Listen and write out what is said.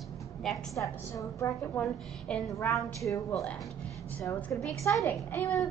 Next episode, bracket 1 in round 2 will end. So it's going to be exciting. Anyway,